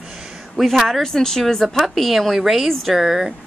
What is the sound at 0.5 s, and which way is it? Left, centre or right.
Speech, centre.